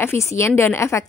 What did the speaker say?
Efisien dan efektif.